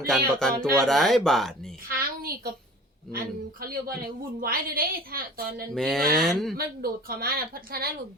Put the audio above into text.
การประกันตัวได้บาทนี่ ทางนี่ก็ อันเขาเรียกว่าอะไรวุ่นวายเลยเด้ถ้าตอนนั้น แม่น ที่ว่ามันโดดเข้ามาน่ะทนายหลุด